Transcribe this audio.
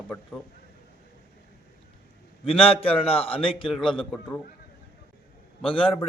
ಪಟ್ಟರು. ವಿನಾಕಾರಣ ಅನೇಕ ಕಿರುಕುಳಗಳನ್ನು ಕೊಟ್ಟರು. ಬಂಗಾರಪೇಟೆ.